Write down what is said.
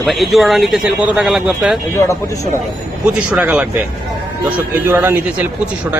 ভাই, এই জোড়াটা নিতে চাইলে কত টাকা লাগবে আপনার? এই জোড়াটা 2500 টাকা। 2500 টাকা লাগবে। দর্শক, এই জোড়াটা নিতে চাইলে 2500 টাকা।